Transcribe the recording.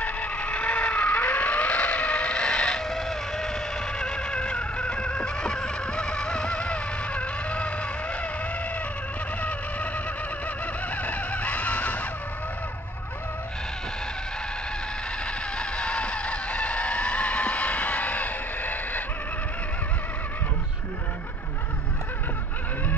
(no speech)